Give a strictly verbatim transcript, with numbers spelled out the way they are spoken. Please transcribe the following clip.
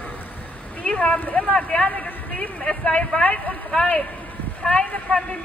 Die haben immer gerne geschrieben, es sei weit und breit keine Pandemie.